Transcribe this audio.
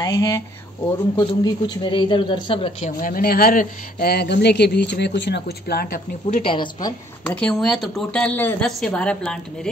आए हैं और उनको दूंगी। कुछ मेरे इधर उधर सब रखे हुए हैं। मैंने हर गमले के बीच में कुछ ना कुछ प्लांट अपनी पूरे टेरेस पर रखे हुए हैं। तो टोटल 10 से 12 प्लांट मेरे।